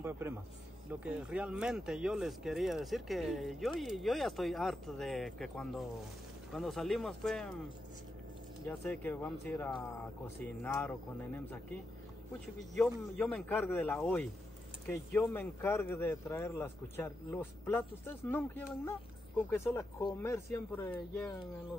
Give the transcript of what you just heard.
Pues, prima, lo que realmente yo les quería decir que yo ya estoy harto de que cuando salimos, pues, ya sé que vamos a ir a cocinar o con tenemos aquí, pucha, yo me encargo de la olla, que yo me encargo de traer las cucharas, los platos, ustedes nunca llevan nada, con que solo a comer siempre llegan en los